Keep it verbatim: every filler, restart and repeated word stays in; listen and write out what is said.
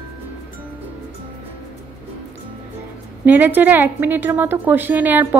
নেড়েচেড়ে এক মিনিটের মতো কষিয়ে নেওয়ার পর।